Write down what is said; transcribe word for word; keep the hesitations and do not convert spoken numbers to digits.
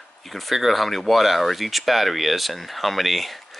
You can figure out how many watt hours each battery is and how many.